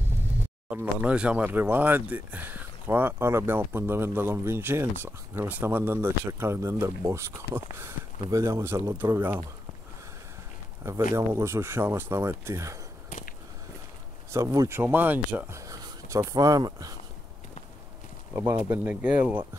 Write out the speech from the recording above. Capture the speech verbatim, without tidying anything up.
Allora, noi siamo arrivati qua, ora abbiamo appuntamento con Vincenzo, che lo stiamo andando a cercare dentro il bosco e vediamo se lo troviamo e vediamo cosa usciamo stamattina. Salvuccio mangia, c'ha fame, dopo una pennichella.